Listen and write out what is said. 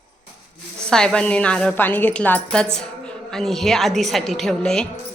साहेबांनी नारळ पाणी घेतलं आत्ताच आणि हे आधीसाठी ठेवलं आहे.